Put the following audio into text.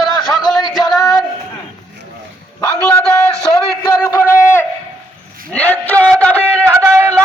আপনারা সকলেই জানেন, বাংলাদেশ শ্রমিকদের উপরে ন্যায্য দাবির আদায়ের।